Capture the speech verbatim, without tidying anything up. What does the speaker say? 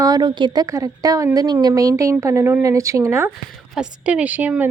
ஆரோக்கியத்தை கரெக்டாக வந்து நீங்கள் மெயின்டைன் பண்ணணும்னு நினச்சிங்கன்னா ஃபஸ்ட்டு விஷயம்.